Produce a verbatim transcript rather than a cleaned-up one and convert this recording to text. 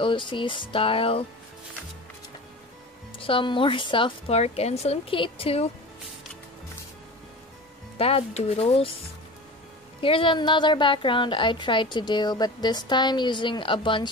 O C style. Some more South Park and some K two. Bad doodles. Here's another background I tried to do, but this time using a bunch